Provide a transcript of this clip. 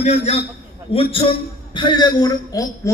약 5,800억.